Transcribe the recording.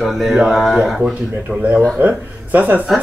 Ya koti imetolewa, eh? Sasa.